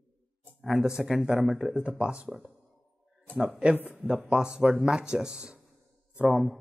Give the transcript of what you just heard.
and the second parameter is the password. Now if the password matches from